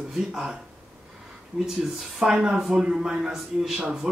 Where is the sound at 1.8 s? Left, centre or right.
Centre.